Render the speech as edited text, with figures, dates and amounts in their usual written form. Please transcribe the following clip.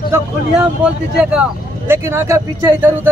तो खुलेआम बोल दीजिएगा, लेकिन आगे पीछे इधर उधर।